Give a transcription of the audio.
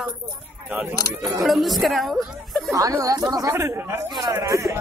थोड़ा मुस्कुराओ। आगे हो थोड़ा सा।